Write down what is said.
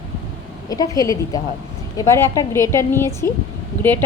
এটা ফেলে দিতে হয়। এবারে একটা গ্রেটার নিয়েছি, গ্রেটার।